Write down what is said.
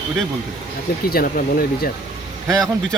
ওইটাই বলতে চাই। আপনি কি চান আপনার বোনের বিচার? হ্যাঁ, এখন বিচার।